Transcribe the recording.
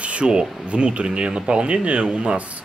Все внутреннее наполнение у нас.